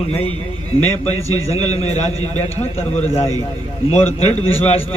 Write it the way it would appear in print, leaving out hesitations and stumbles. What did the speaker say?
નહીં. મેં પંછી જંગલ में રાજી બેઠા તરવર જાય. મોર દ્રઢ વિશ્વાસ.